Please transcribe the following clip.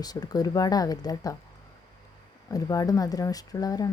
ഒഴിച്ചു കൊടുക്കുക. ഒരുപാടാവരുത് കേട്ടോ. ഒരുപാട് മധുരം ഇഷ്ടമുള്ളവരാണ്.